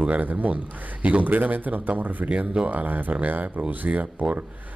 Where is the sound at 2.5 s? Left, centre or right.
Right.